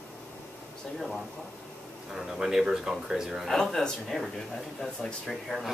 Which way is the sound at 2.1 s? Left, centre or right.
Centre.